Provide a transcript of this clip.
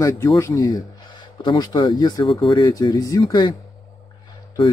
Надежнее, потому что если вы ковыряете резинкой, то